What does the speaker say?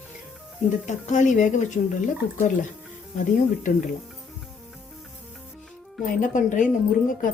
இந்த தக்காளி வேக வச்சுண்டல குக்கரில், அதையும் விட்டுண்டலாம். நான் என்ன பண்ணுறேன், இந்த முருங்கைக்காய்.